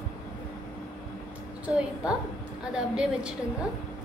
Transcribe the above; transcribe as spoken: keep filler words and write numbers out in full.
So இப்போ அதை அப்படியே வச்சுடுங்க.